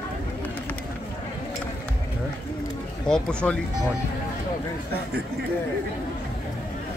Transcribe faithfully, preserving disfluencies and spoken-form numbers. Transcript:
Ε; Όπως όλοι. Όχι.